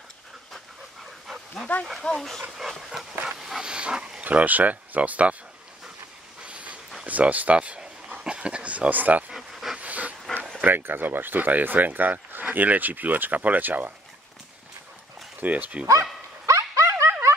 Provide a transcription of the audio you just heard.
No daj, połóż. Proszę, zostaw. Zostaw. Zostaw. Ręka, zobacz, tutaj jest ręka i leci piłeczka, poleciała. Tu jest piłka.